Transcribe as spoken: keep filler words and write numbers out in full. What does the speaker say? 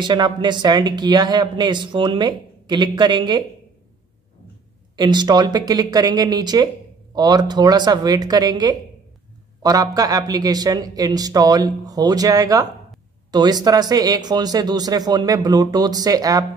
आपने सेंड किया है अपने इस फ़ोन में, क्लिक करेंगे, इंस्टॉल पे क्लिक करेंगे नीचे और थोड़ा सा वेट करेंगे और आपका एप्लीकेशन इंस्टॉल हो जाएगा। तो इस तरह से एक फ़ोन से दूसरे फ़ोन में ब्लूटूथ से ऐप।